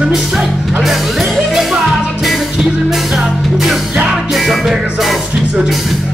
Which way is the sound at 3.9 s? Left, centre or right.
Centre.